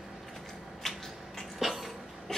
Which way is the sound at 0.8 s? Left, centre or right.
Centre.